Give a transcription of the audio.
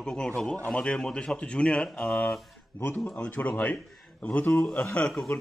Cocoon ওঠাবো। আমাদের মধ্যে সবচেয়ে জুনিয়র ভূতু, আমাদের ছোট ভাই ভূতু কোকন।